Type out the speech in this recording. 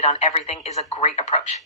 On everything is a great approach.